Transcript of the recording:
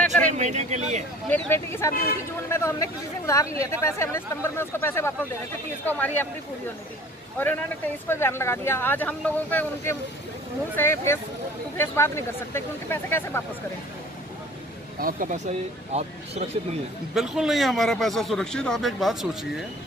करेंगे। महीने के लिए। मेरी बेटी की शादी हुई थी जून में, तो हमने किसी से उधार लिए थे पैसे, हमने सितंबर में उसको पैसे वापस देने थे, 30 को हमारी एफडी पूरी होनी थी और उन्होंने 23 को बैन लगा दिया। आज हम लोगों के उनके मुंह से face to face बात नहीं कर सकते कि उनके पैसे कैसे वापस करें। आपका पैसा ये आप सुरक्षित नहीं है? बिल्कुल नहीं है हमारा पैसा सुरक्षित। आप एक बात सोचिए।